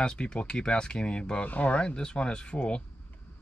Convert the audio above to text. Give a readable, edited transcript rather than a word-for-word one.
People keep asking me about, all right, this one is full.